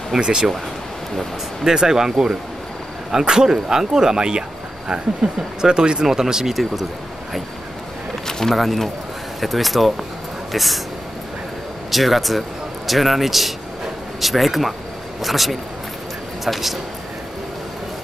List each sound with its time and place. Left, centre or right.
0.2 s speech: right
1.8 s speech: centre
6.0 s speech: centre
8.3 s a sound: centre
8.5 s speech: centre
11.9 s a man's voice: centre